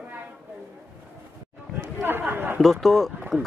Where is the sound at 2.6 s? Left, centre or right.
Centre.